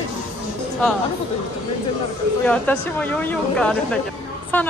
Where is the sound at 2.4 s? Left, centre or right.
Centre.